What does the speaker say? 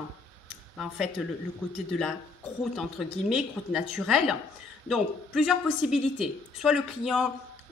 En fait, le côté de la croûte, entre guillemets, croûte naturelle. Donc, plusieurs possibilités. Soit le client